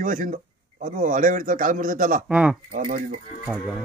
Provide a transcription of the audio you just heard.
ಅದು ಹಳೆ ಹಿಡಿತ ಕಾಲು ಮುರಿದೈತಲ್ಲ. ಹಾಂ. ನೋಡಿದ್ದು. ಹೌದಾ?